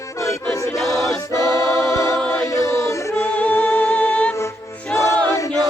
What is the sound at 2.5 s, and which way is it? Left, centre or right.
Music, left.